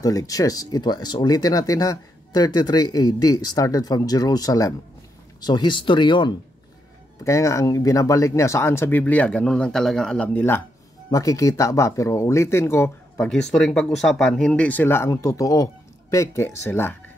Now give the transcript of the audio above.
Catholic Church. It was, ulitin natin ha, 33 AD, started from Jerusalem. So history yon. Kaya nga ang binabalik niya, saan sa Biblia, ganun lang talagang alam nila. Makikita ba? Pero ulitin ko, pag history pag-usapan, hindi sila ang totoo. Peke sila.